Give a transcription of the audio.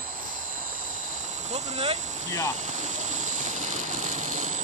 Toch, René? Ja.